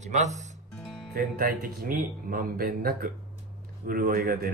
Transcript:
きます。全体的にまんべんなく潤いが出る。